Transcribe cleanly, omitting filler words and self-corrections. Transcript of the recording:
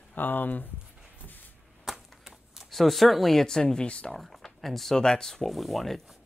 So certainly it's in V star, and so that's what we wanted.